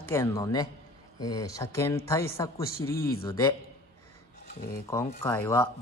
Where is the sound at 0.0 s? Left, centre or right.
Centre.